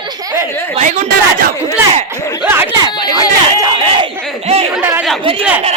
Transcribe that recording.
Vaikunta Raja குட்ல அட்ல Vaikunta Raja குட்ல.